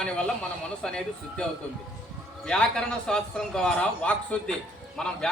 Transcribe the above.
వల్ల మన మనసు అనేది శుద్ధి అవుతుంది. వ్యాకరణ శాస్త్రం ద్వారా వాక్శుద్ధి, మనం.